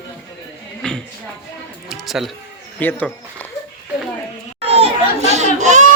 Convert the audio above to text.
चल, येतो.